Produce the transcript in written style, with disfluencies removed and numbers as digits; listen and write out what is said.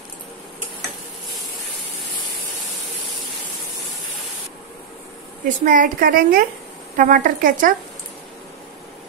इसमें ऐड करेंगे टमाटर केचप।